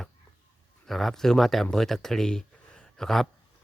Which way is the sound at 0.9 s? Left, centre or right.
Centre.